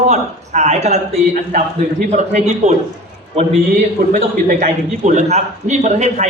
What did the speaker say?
อดขายการันตีอันดับหนึ่งที่ประเทศญี่ปุ่น วันนี้คุณไม่ต้องบินไปไกลถึงญี่ปุ่นแล้วครับ ที่ประเทศไทย。